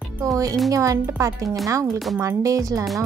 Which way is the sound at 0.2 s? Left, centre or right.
Right.